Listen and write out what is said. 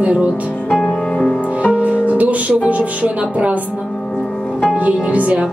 Рот. Душу, выжившую напрасно, ей нельзя.